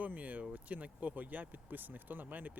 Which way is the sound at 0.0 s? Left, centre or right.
Right.